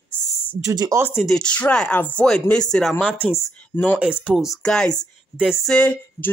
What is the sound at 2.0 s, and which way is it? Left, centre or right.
Speech, left.